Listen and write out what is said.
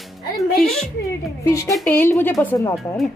अरे मेरे भी फेवरेट है। फिश का टेल मुझे पसंद आता है ना।